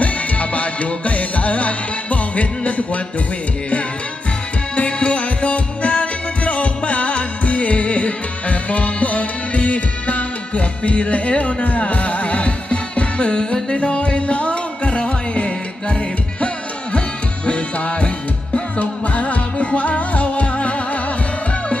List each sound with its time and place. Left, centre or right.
0.0 s music: left
4.7 s music: left
17.5 s music: left